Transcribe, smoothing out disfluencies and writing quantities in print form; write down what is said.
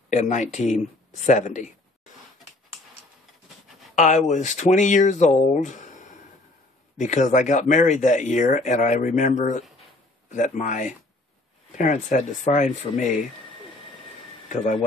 in 1970. I was 20 years old because I got married that year, and I remember that my parents had to sign for me because I